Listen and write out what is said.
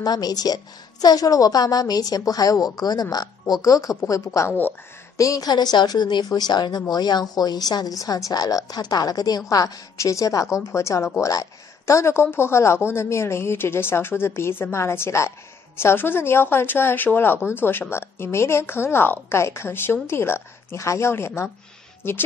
妈没钱。再说了，我爸妈没钱，不还有我哥呢吗？我哥可不会不管我。林玉看着小叔子那副小人的模样，火一下子就窜起来了。他打了个电话，直接把公婆叫了过来，当着公婆和老公的面，林玉指着小叔子鼻子骂了起来：“小叔子，你要换车暗示我老公做什么？你没脸啃老，该啃兄弟了，你还要脸吗？你知。”